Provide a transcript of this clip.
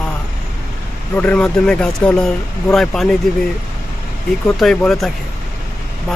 রোডের মাধ্যমে গাছগুলোর গোড়ায় পানি দিবে, এই কথাই বলে থাকে। বা।